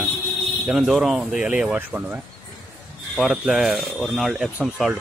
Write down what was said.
தினந்தோறும் வந்து இலையை வாஷ் பண்ணுவேன். வாரத்தில் ஒரு நாள் எப்சம் சால்ட்.